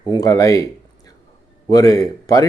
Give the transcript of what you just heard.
உங்களை ஒரு